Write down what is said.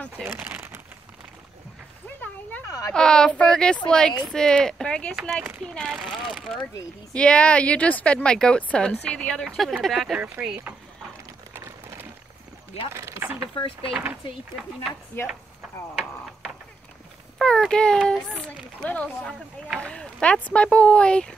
To. Oh, Fergus likes it. Fergus likes peanuts. Oh, Fergie. Yeah, you just fed my goat son. But see, the other two in the back are afraid. Yep. You see the first baby to eat the peanuts? Yep. Aw. Fergus. Little. That's my boy.